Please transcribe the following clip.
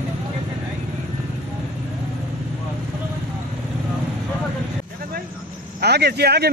आगे जी आगे।